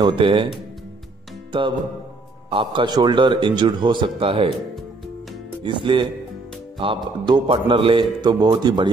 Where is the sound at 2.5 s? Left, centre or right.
Centre.